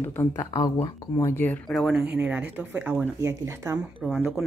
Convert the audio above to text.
Tanta agua como ayer. Pero bueno, en general esto fue... Ah, bueno, y aquí la estábamos probando con